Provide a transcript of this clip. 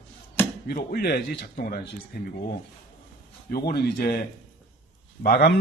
위로 올려야지 작동을 하는 시스템이고, 요거는 이제 마감.